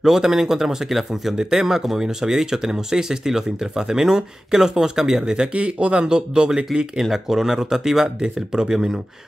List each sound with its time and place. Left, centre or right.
0.0 s speech: centre
7.0 s speech: centre